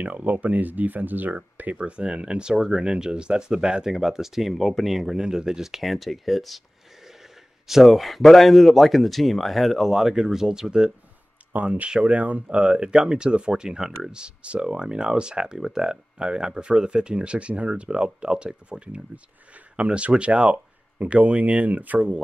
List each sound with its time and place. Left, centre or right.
0.0 s speech: right
1.8 s speech: right; by 6.6 s centre
7.6 s speech: centre
9.9 s speech: centre
11.5 s speech: right